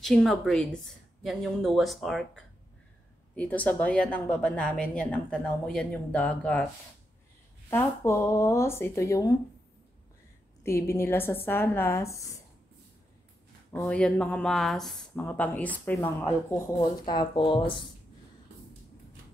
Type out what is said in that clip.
Tsing Ma Bridge. Yan yung Noah's Ark. Dito sa bayan ang baba namin. Yan ang tanaw mo. Yan yung dagat. Tapos, ito yung TV nila sa salas. O, yan mga mask, mga pang-spray, mga alcohol. Tapos,